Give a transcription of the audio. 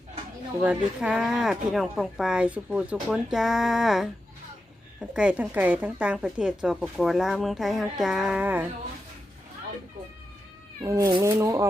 สวัสดีค่ะ พี่น้องปองปายสุภูสุคนจ้า ทั้งไก่ทั้งไก่ทั้งต่างประเทศสปปลาวเมืองไทยเฮาจ้า มื้อนี้เมนูอ